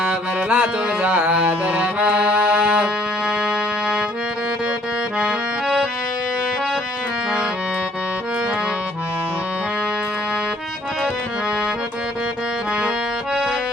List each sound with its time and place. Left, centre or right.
0.0 s music: right
5.2 s accordion: centre